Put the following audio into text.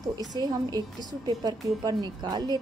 तो इसे हम एक टिश्यू पेपर के ऊपर निकाल लेते।